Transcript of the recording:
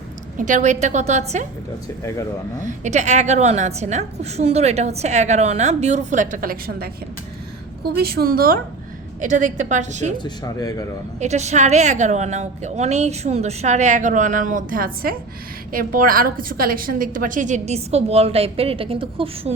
এটার ওয়েটটা কত আছে? এটা হচ্ছে 11 আনা। এটা 11 আনা আছে না? খুব সুন্দর। এটা হচ্ছে 11 আনা, বিউটিফুল একটা কালেকশন দেখেন, খুবই সুন্দর। এটা দেখতে পাচ্ছি। এটা হচ্ছে 11.5 আনা। এটা 11.5 আনা, ওকে, অনেক সুন্দর, 11.5 আনার মধ্যে আছে। এরপর আরও কিছু কালেকশন দেখতে পাচ্ছি, এই যে ডিস্কো বল টাইপের, এটা কিন্তু খুব সুন্দর।